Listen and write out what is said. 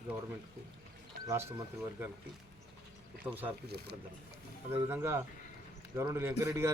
గవర్నమెంట్కు, రాష్ట్ర మంత్రివర్గానికి, ఉత్తమ్ సార్కు చెప్పడం జరుగుతుంది. అదేవిధంగా గవర్నర్ వెంకరెడ్డి గారు.